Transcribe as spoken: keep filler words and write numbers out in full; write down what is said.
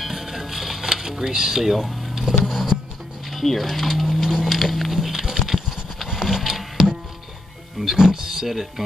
Grease seal here. I'm just going to set it.